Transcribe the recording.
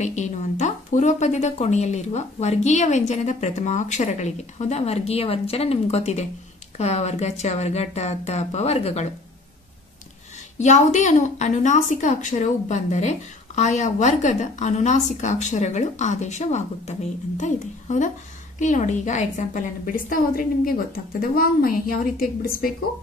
ಏನು ಅಂತ, ಪೂರ್ವ ಪದ್ಯದ ಕೊನೆಯಲ್ಲಿರುವ ವರ್ಗೀಯ ವ್ಯಂಜನದ ಪ್ರಥಮಾಕ್ಷರಗಳಿಗೆ, ಹೌದಾ? ವರ್ಗೀಯ ವ್ಯಂಜನ ನಿಮ್ಗೆ ಗೊತ್ತಿದೆ, ಕ ವರ್ಗ, ಚ ವರ್ಗ, ಟ, ತ, ಪ ವರ್ಗಗಳು. ಯಾವುದೇ ಅನುನಾಸಿಕ ಅಕ್ಷರವು ಬಂದರೆ ಆಯಾ ವರ್ಗದ ಅನುನಾಸಿಕ ಅಕ್ಷರಗಳು ಆದೇಶವಾಗುತ್ತವೆ ಅಂತ ಇದೆ, ಹೌದಾ? ಇಲ್ಲಿ ನೋಡಿ, ಈಗ ಎಕ್ಸಾಂಪಲ್ ಅನ್ನು ಬಿಡಿಸ್ತಾ ಹೋದ್ರೆ ನಿಮ್ಗೆ ಗೊತ್ತಾಗ್ತದೆ. ವಾಂಗ್ಮಯ ಯಾವ ರೀತಿಯಾಗಿ ಬಿಡಿಸ್ಬೇಕು?